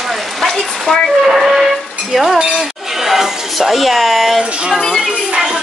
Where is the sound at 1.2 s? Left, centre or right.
Centre.